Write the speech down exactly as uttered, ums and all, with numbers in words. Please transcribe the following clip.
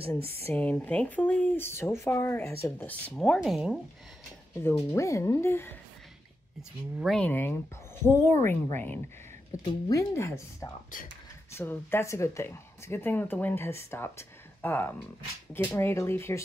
Insane. Thankfully, so far as of this morning, the wind, it's raining, pouring rain, but the wind has stopped. So that's a good thing. It's a good thing that the wind has stopped. Um, getting ready to leave here.